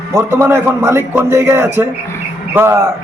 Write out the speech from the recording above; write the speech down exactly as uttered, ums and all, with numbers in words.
বর্তমানে এখন মালিক কোন জায়গায় আছে বা।